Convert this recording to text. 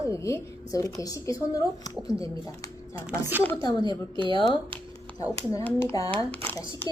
여기. 그래서 이렇게 쉽게 손으로 오픈됩니다. 자, 마스크부터 한번 해볼게요. 자, 오픈을 합니다. 자, 쉽게.